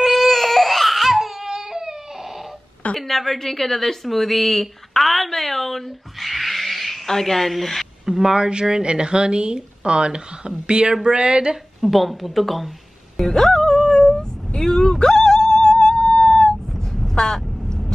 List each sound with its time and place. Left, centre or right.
0.0 s baby cry: centre
1.4 s a sound: centre
3.0 s a woman's voice: centre
7.1 s a woman's voice: centre
8.2 s speech: right
11.8 s a woman's voice: centre
13.2 s music: centre
15.9 s a sound: left
16.2 s a sound: left